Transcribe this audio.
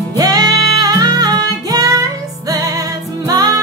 Yeah, I guess that's my